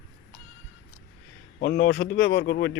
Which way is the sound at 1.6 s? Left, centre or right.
Left.